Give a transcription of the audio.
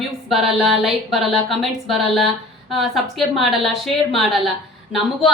Views ಬರಲ್ಲ, like ಬರಲ್ಲ, comments ಬರಲ್ಲ, ಸಬ್ಸ್ಕ್ರೈಬ್ ಮಾಡಲ್ಲ, ಶೇರ್ ಮಾಡಲ್ಲ. ನಮಗೂ.